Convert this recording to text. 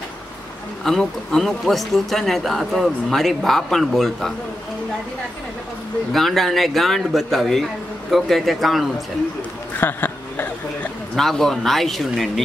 અમુક અમુક વસ્તુ છે ને, આ તો મારી બા પણ બોલતા, ગાંડાને ગાંડ બતાવી તો કે કાણું છે, નાગો નાઈશું ને.